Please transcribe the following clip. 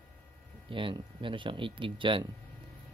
Yan, meron siyang 8 gig dyan.